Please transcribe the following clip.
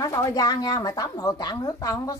Nó thôi ra nha, mà tắm hồi cạn nước tao không có.